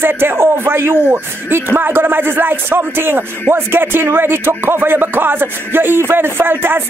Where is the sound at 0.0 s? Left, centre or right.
Right.